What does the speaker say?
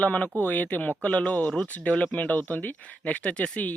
మనకు అయితే మొక్కలలో రూట్స్ డెవలప్మెంట్ అవుతుంది. నెక్స్ట్ వచ్చేసి.